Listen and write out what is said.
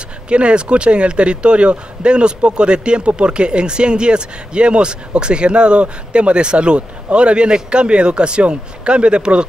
Quienes escuchan en el territorio, dennos poco de tiempo porque en 100 días ya hemos oxigenado tema de salud. Ahora viene cambio en educación, cambio de productividad.